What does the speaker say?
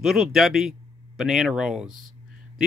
Little Debbie Banana Rolls.